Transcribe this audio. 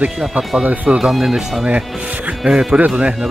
できなかったです。残念でしたね。とりあえずね、